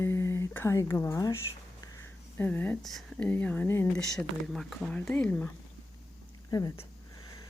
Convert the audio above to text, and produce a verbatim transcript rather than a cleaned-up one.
Kaygı var. Evet, yani endişe duymak var, değil mi? Evet.